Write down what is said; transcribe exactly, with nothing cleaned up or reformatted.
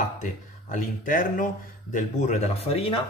Latte all'interno del burro e della farina.